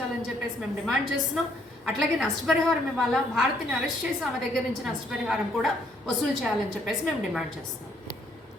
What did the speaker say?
చెప్పేసి మేము డిమాండ్ చేస్తున్నాం. అట్లాగే నష్టపరిహారం ఇవ్వాలా, భారతిని అరెస్ట్ చేసి ఆమె దగ్గర నుంచి నష్టపరిహారం కూడా వసూలు చేయాలని చెప్పేసి మేము డిమాండ్ చేస్తున్నాం.